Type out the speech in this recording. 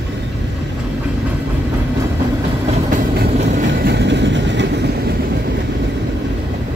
(no speech)